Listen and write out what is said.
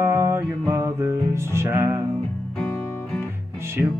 Are your mother's child, and she'll